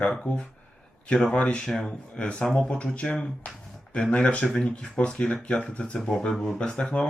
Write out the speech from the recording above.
Karków. Kierowali się samopoczuciem. Najlepsze wyniki w polskiej lekkiej atletyce były bez technologii.